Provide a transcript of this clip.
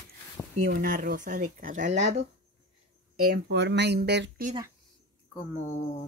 Y una rosa de cada lado en forma invertida, como.